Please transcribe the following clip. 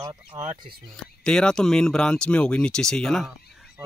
8 इसमें। 13 तो main branch में हो गई नीचे से ही है ना। हाँ।